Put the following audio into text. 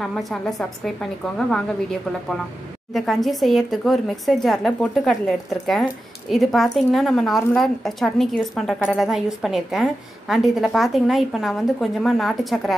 நம்ம சேனலை சப்ஸ்கிரைப் பண்ணிக்கோங்க. வாங்க வீடியோக்குள்ளே போகலாம். இந்த கஞ்சி செய்யறதுக்கு ஒரு மிக்சர் ஜாரில் பொட்டுக்கடலை எடுத்திருக்கேன். இது பார்த்திங்கன்னா நம்ம நார்மலாக சட்னிக்கு யூஸ் பண்ணுற கடலை தான் யூஸ் பண்ணியிருக்கேன். அண்ட் இதில் பார்த்திங்கன்னா இப்போ நான் வந்து கொஞ்சமாக நாட்டு சக்கரை.